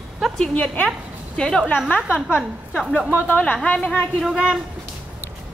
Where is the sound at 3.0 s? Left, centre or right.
Centre.